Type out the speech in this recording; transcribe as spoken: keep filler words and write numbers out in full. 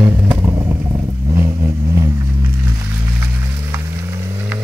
(no speech)